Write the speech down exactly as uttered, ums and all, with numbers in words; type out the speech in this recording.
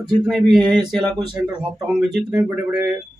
जितने भी हैं सेलाकुई central hop town में जितने बड़े बड़े।